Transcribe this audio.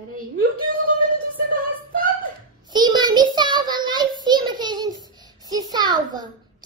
Peraí. Meu Deus, eu tô vendo tudo sendo arrastada. Sim, mãe, me salva lá em cima que a gente se salva.